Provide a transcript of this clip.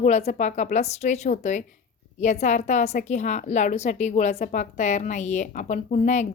गुळाचा पाक आपला स्ट्रेच होतोय, याचा अर्थ असा की हा लाडूसाठी गुळाचा पाक तयार नाही आहे. आपण पुन्हा एकदा.